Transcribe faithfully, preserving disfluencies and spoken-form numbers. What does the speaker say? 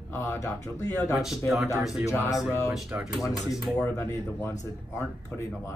Uh, Doctor Leo, Doctor Which doctors Bailey, Doctor do you wanna see? Gyro. Do you Which doctors do you wanna want to see see? more of any of the ones that aren't putting a lot